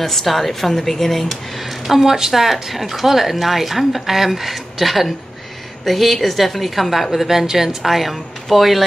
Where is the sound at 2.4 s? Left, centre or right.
Centre.